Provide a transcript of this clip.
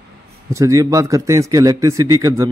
अच्छा जी, अब बात करते हैं इसके इलेक्ट्रिसिटी।